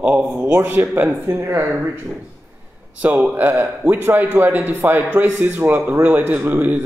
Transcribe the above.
Of worship and funerary rituals. So we try to identify traces related with